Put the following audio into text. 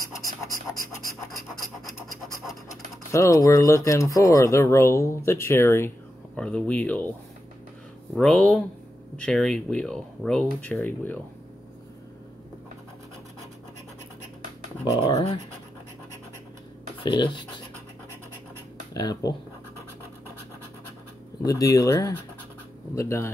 So we're looking for the roll, the cherry, or the wheel. Roll, cherry, wheel. Roll, cherry, wheel. Bar, fist, apple, the dealer, the dime.